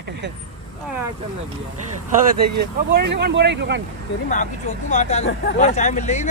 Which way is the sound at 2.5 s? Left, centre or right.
Right.